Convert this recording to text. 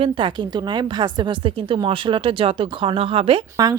তা কিন্তু নয়, ভাজতে ভাজতে কিন্তু মশলাটা যত ঘন হবে মাংস।